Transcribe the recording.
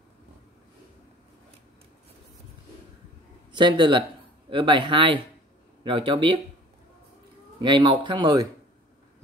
Xem từ lịch ở bài 2 rồi cho biết ngày 1 tháng 10.